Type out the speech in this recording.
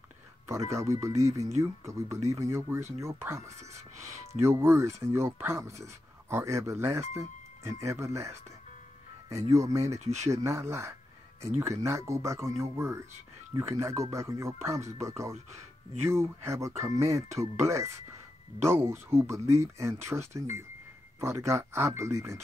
Father God, we believe in you because we believe in your words and your promises. Your words and your promises are everlasting and everlasting. And you're a man that you should not lie. And you cannot go back on your words. You cannot go back on your promises because you have a command to bless those who believe and trust in you. Father God, I believe and